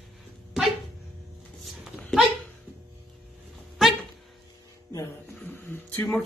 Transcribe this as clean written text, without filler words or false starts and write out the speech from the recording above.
Hi. Hi. Hi. Now, two more.